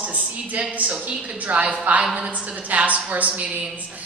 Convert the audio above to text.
To see Dick so he could drive 5 minutes to the task force meetings.